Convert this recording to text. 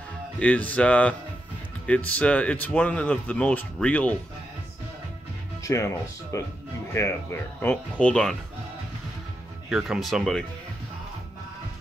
Is it's one of the most real channels that you have there. Oh, hold on. Here comes somebody.